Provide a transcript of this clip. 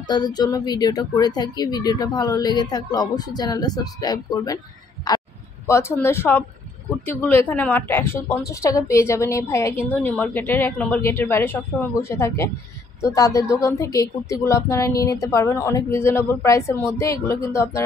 আপনাদের জন্য ভিডিওটা করে থাকি। ভিডিওটা ভালো লেগে থাকলে অবশ্যই চ্যানেলটা সাবস্ক্রাইব করবেন। আর পছন্দের সব কুর্তিগুলো এখানে মাত্র 150 টাকা পেয়ে যাবেন। এই ভাইয়া কিন্তু নিউ মার্কেটের 1 নম্বর গেটের বাইরে সবসময় বসে থাকে, তো তাদের দোকান থেকে এই কুর্তিগুলো আপনারা নিয়ে নিতে পারবেন অনেক রিজনেবল প্রাইসের মধ্যে। এগুলো কিন্তু আপনারা।